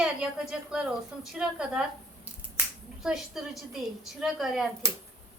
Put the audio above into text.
Diğer yakacaklar olsun, çıra kadar tutaştırıcı değil. Çıra garanti.